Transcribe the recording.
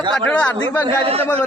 કાઠડો હાર્દિકભાઈ ગાય તમે.